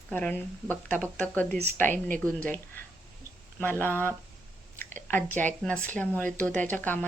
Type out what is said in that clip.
कारण बघता बघता कधीच टाईम निघून जाईल. मला आज जॅक नसल्यामुळे तो त्याच्या कामात.